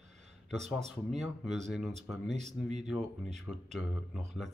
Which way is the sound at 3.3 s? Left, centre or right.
Centre.